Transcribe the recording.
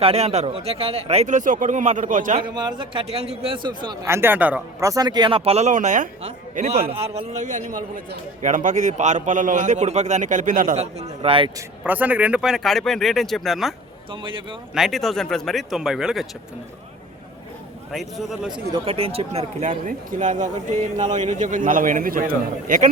కాడే అంటారు. ఒకటే కాడే. రైతులు వచ్చి ఒక్కడుగు మాట్లాడుకోవచ్చా? ఒకటి మారితే కట్టుకొని చూపే చూపిస్తాం. అంతే అంటారు. ప్రస్తుతానికి ఏమైనా పళ్ళలో ఉన్నాయా? ఎన్ని పళ్ళు? ఆరు పళ్ళు ఉన్నవి, అన్ని మలుపులు వచ్చాయి. ఎడం పక్క ఇది ఆరు పళ్ళలో ఉంది, కుడి పక్క దాన్ని కలిపింది అంటారు. రైట్. ప్రస్తుతానికి రెండు పైన కాడి పైన రేట్ ఏం చెప్పినారనా? 90 చెప్పాము. 90,000 ప్రైస్ మరి 90,000కి చెప్తున్నారు. రైతు సోదరులు వచ్చి ఇది ఒకటి ఏం చెప్పినారు కిలారిది? కిలో ఒకటి 48 చెప్పింది. 48 చెప్తున్నారు. ఎక్కడ?